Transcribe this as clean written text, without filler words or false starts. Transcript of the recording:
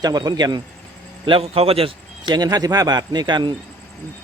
จังหวัดขอนแก่น แล้วเขาก็จะเสียเงิน 55 บาทในการ